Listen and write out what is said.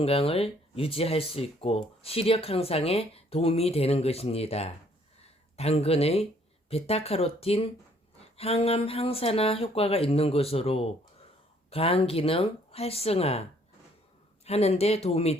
건강을 유지할 수 있고 시력 향상에 도움이 되는 것입니다. 당근의 베타카로틴 항암 항산화 효과가 있는 것으로 간 기능 활성화 하는데 도움이.